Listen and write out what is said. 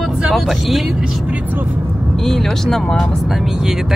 Вот папа и Шприцов. И Лешина мама с нами едет.